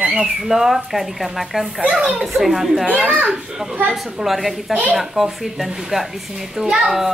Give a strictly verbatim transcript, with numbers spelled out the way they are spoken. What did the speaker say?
Ngevlog dikarenakan keadaan kesehatan. Waktu itu sekeluarga kita kena COVID dan juga di sini tuh uh,